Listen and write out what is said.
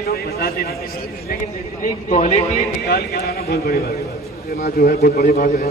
लोग बताते नहीं, लेकिन इतनी क्वालिटी निकाल के लाना बहुत बड़ी बात है। देना जो है बहुत बड़ी बात है।